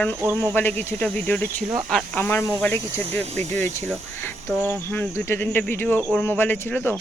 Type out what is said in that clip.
কারণ ওর মোবাইলে কিছুটা ভিডিওটি ছিল আর আমার মোবাইলে কিছুটা ভিডিও ছিল। তো দুটো তিনটে ভিডিও ওর মোবাইলে ছিল তো।